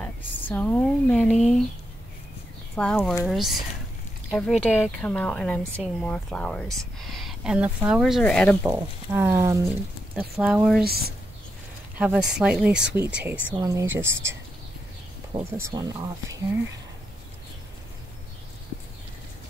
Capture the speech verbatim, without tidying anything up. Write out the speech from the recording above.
So many flowers. Every day I come out and I'm seeing more flowers. And the flowers are edible. Um, the flowers have a slightly sweet taste. So let me just pull this one off here.